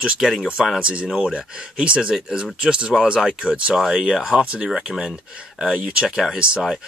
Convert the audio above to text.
Just getting your finances in order. He says it just as well as I could, so I heartily recommend you check out his site.